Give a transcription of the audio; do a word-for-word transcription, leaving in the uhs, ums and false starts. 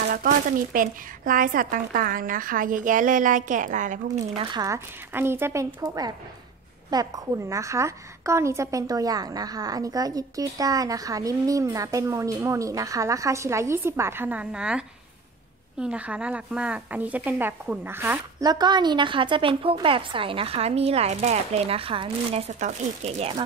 แล้วก็จะมีเป็นลายสัตว์ต่างๆนะคะ เยอะแยะเลยลายแกะลายอะไรพวกนี้นะคะ อันนี้จะเป็นพวกแบบ แบบขุ่นนะคะก็อันนี้จะเป็นตัวอย่างนะคะ อันนี้ก็ยืดยืดได้นะคะ นิ่มๆนะ เป็นโมนิโมนินะคะ ราคาชิ้นละยี่สิบบาทเท่านั้นนะ นี่นะคะน่ารักมาก อันนี้จะเป็นแบบขุ่นนะคะ แล้วก็อันนี้นะคะจะเป็นพวกแบบใสนะคะ มีหลายแบบเลยนะคะ มีในสต็อกอีกเยอะแยะ